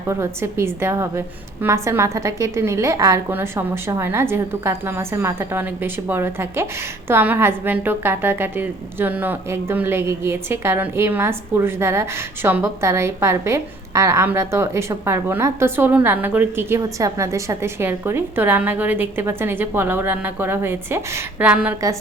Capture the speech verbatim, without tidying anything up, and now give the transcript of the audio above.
হচ্ছে পিস দেওয়া হবে। মাছের মাথাটা কেটে নিলে আর কোনো সমস্যা হয় না, যেহেতু কাতলা মাছের মাথাটা অনেক বেশি বড় থাকে। তো আমার হাজব্যান্ডও কাটাকাটির জন্য একদম লেগে গিয়েছে, কারণ এই মাছ পুরুষ দ্বারা সম্ভব, তারাই পারবে, আর আমরা তো এসব পারবো না। তো চলুন রান্নাঘরে কী কী হচ্ছে আপনাদের সাথে শেয়ার করি। তো রান্নাঘরে দেখতে পাচ্ছেন এই যে পোলাও রান্না করা হয়েছে। রান্নার কাজ।